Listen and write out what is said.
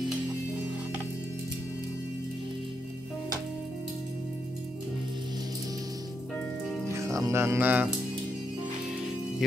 Ik ga hem dan.